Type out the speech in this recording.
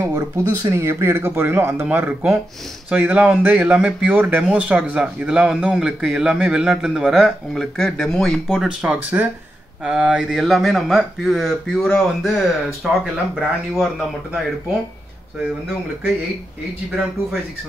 ஒரு புதுசு நீங்கள் எப்படி எடுக்க போகிறீங்களோ அந்த மாதிரி இருக்கும். ஸோ இதெல்லாம் வந்து எல்லாமே pure demo stocks தான். இதெல்லாம் வந்து உங்களுக்கு எல்லாமே வெளிநாட்டிலேருந்து வர உங்களுக்கு demo imported stocks. இது எல்லாமே நம்ம பியூராக வந்து ஸ்டாக் எல்லாம் பிராண்ட் நியூவாக இருந்தால் மட்டும்தான் எடுப்போம். ஸோ இது வந்து உங்களுக்கு 8 GB RAM 256.